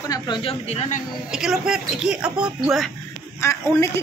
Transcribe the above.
Aku nek blonjo bendina nang Iki lho, Beb, iki apa buah unik.